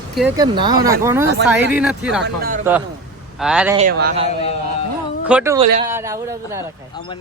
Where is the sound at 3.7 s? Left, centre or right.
Right.